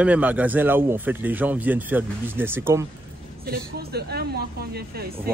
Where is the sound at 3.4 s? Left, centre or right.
Right.